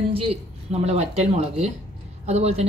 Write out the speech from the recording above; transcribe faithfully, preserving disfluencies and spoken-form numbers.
അഞ്ച് നമ്മളെ വറ്റൽ മുളക്, അതുപോലെ തന്നെ.